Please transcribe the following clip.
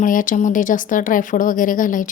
याच्यामध्ये जास्त ड्रायफ्रूट वगैरे घालायचे.